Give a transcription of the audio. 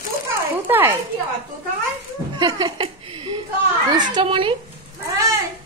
কোথায় দুষ্টমণি?